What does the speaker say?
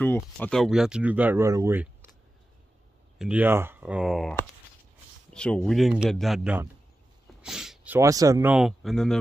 I thought we had to do that right away. And yeah, so we didn't get that done. So I said no, and then.